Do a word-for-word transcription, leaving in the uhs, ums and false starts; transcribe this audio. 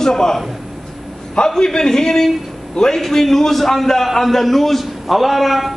About that? Have we been hearing lately news on the on the news a lot of?